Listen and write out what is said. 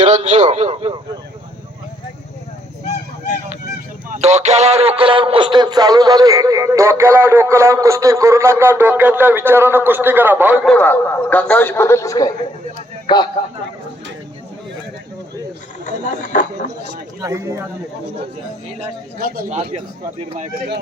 चिरंजीव. डोक्याला डोकं लावून कुस्ती चालू झाली. डोक्याला डोकं लावून कुस्ती करू नका, डोक्यातल्या विचारानं कुस्ती करा. भाऊ, इकडे बा. गंगावेश बदललीस काय का?